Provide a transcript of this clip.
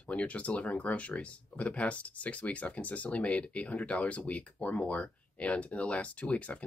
when you're just delivering groceries. Over the past 6 weeks, I've consistently made $800 a week or more, and in the last 2 weeks, I've